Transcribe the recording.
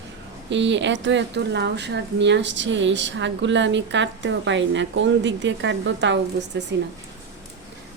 এই এত এত লাউ শাক নিয়ে আসছে, এই শাকগুলো আমি কাটতেও পারি না, কোন দিক দিয়ে কাটবো তাও বুঝতেছি না।